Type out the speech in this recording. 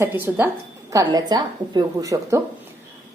सुद्धा कारल्याचा उपयोग होऊ शकतो.